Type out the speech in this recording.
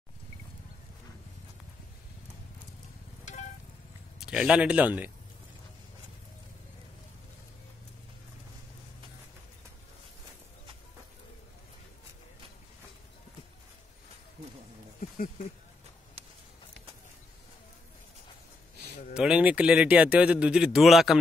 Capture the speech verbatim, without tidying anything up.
चेल्डा नटिला होंदे। थोड़ी क्लैरिटी आती हो तो दूसरी धूड़ा कम।